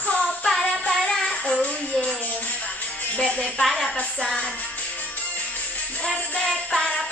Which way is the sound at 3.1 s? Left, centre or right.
Left.